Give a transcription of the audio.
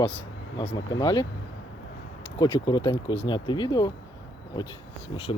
Вас у нас на каналі. Хочу коротенько зняти відео. Ось машина.